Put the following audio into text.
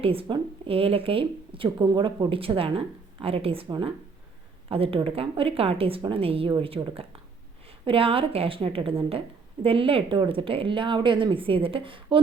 Teaspoon ഏലക്കയും ചുക്കും കൂടെ പൊടിച്ചതാണ്, അര ടീസ്പൂണ് അതിട്ട് കൊടുക്കാം. ഒരു 1/4 ടീസ്പൂണ് നെയ്യ് ഒഴിച്ച് കൊടുക്കാം. ഒരു 6 കാഷ്നട്ട് ഇടുന്നുണ്ട്. ഇതെല്ലാം ഇട്ട് കൊടുത്തിട്ട് എല്ലാവിടെയും ഒന്ന് മിക്സ് ചെയ്തിട്ട്.